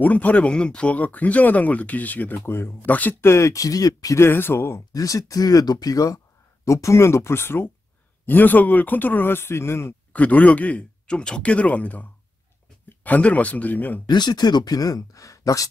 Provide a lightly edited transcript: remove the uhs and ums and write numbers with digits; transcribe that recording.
오른팔에 먹는 부하가 굉장하다는 걸 느끼시게 될 거예요. 낚싯대 길이에 비례해서 릴시트의 높이가 높으면 높을수록 이 녀석을 컨트롤할 수 있는 그 노력이 좀 적게 들어갑니다. 반대로 말씀드리면 릴시트의 높이는 낚싯